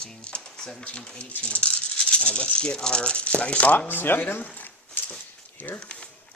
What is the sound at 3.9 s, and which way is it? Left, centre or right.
Speech, left.